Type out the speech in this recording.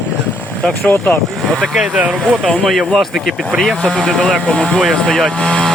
Так що отак. Отака йде робота, воно є власники підприємства, тут недалеко, воно двоє стоять.